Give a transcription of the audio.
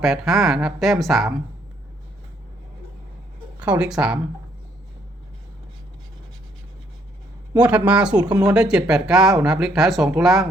85 นะครับ แต้ม 3 เข้าเลข 3 งวดถัดมาสูตรคำนวณได้ 789 นะครับ เลขท้าย 2 ตัวล่าง